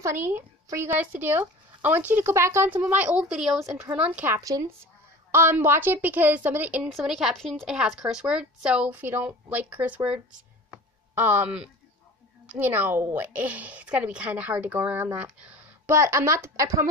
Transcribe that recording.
Funny for you guys to do. I want you to go back on some of my old videos and turn on captions. Watch it because in some of the captions it has curse words. So if you don't like curse words, you know, it's gonna be kind of hard to go around that. But I promise.